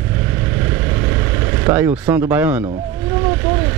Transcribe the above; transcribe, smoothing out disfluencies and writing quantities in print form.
Tá aí o Sandro Baiano.